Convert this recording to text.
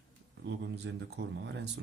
Logonun üzerinde koruma var. En son